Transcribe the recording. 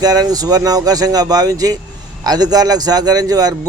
సువర్ణ అవకాశంగా భావించి అధికారులకు సహకరించి వారి.